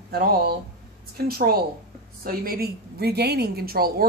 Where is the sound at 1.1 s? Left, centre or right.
Right.